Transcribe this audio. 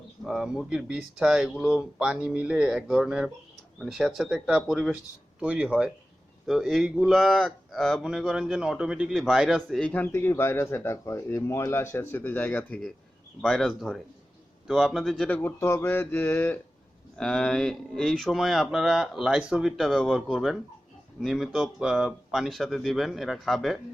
মুরগির বিষ্ঠা এগুলো পানি মিলে এক ধরনের মানে স্যাঁতস্যাঁতে একটা পরিবেশ তৈরি হয়। তো এইগুলা মনে করেন যে অটোমেটিকলি ভাইরাস, এইখান থেকেই ভাইরাস অ্যাটাক হয়, এই ময়লা স্যাঁতস্যাঁতে জায়গা থেকে ভাইরাস ধরে। তো আপনাদের যেটা করতে হবে যে এই সময় আপনারা লাইসোভিটটা ব্যবহার করবেন, নিয়মিত পানির সাথে দিবেন, এরা খাবে।